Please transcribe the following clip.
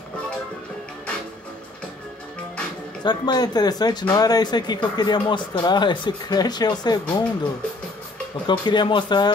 Sabe o que mais interessante? Não era esse aqui que eu queria mostrar. Esse Crash é o segundo. O que eu queria mostrar.